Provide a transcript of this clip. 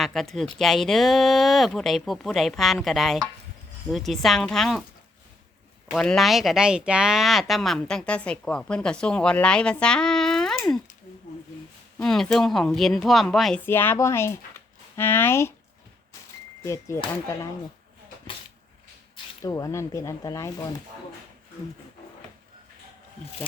ก็ถืกใจเด้อผู้ใดพบผู้ใดผ่านก็ได้ หรือจิสั่งทั้ง ออนไลน์ก็ได้จ้าตาหม่ำตั้งแต่ใส่กรอกเพิ่นก็ส่งออนไลน์ว่าซ่าน ส่งห้องเย็นพร้อมบ่ให้เสียบ่ให้ หาย เจียดเจียดอันตรายบ่ ตู้อันนั้นเป็นอันตรายบ่นะ จ้า